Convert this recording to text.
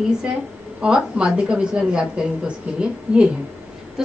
30 है और माध्य का विचलन ज्ञात करेंगे तो उसके लिए ये है। तो।